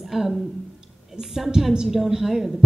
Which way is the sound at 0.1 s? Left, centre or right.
Centre.